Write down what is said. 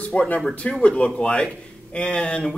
What number 2 would look like, and